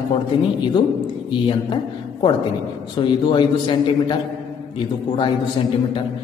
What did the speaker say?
ಕೊಡ್ತೀನಿ, ಇದು ಇ ಅಂತ ಕೊಡ್ತೀನಿ. ಸೊ ಇದು 5 ಸೆಂಟಿಮೀಟರ್, ಇದು ಕೂಡ 5 ಸೆಂಟಿಮೀಟರ್.